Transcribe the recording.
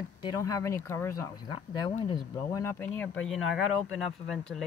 They don't have any covers on. God, that wind is blowing up in here. But, you know, I got to open up for ventilation.